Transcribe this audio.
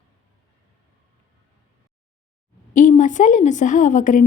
ಈ ಮಸಾಲೆನೂ ಸಹ ಒಗ್ಗರಣೆ.